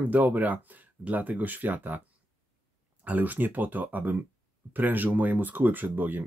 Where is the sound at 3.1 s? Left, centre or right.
Right.